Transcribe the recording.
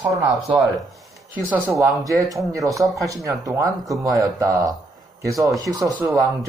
39살 힉소스 왕조의 총리로서 80년 동안 근무하였다. 그래서 힉소스 왕조.